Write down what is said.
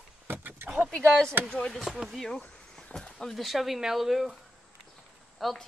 I hope you guys enjoyed this review of the Chevy Malibu LT.